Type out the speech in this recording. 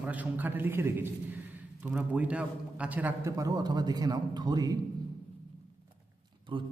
আমরা সংখ্যাটা লিখে রেখেছি, তোমরা বইটা কাছে রাখতে পারো অথবা দেখে নাও। ধরি।